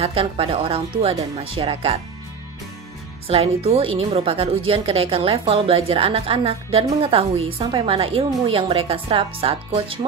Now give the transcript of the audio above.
Kepada orang tua dan masyarakat. Selain itu, ini merupakan ujian kenaikan level belajar anak-anak dan mengetahui sampai mana ilmu yang mereka serap saat coach.